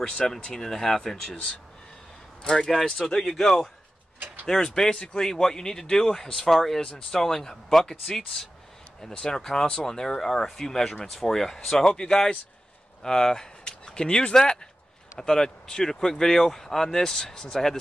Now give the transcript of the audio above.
17.5 inches. Alright guys, so there you go. There is basically what you need to do as far as installing bucket seats in the center console, and there are a few measurements for you. So I hope you guys can use that. I thought I'd shoot a quick video on this since I had the